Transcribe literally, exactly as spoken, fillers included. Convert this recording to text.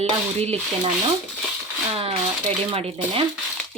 ಎಲ್ಲ ಹುರಿಲಿಕ್ಕೆ ನಾನು ರೆಡಿ ಮಾಡಿದ್ದೇನೆ.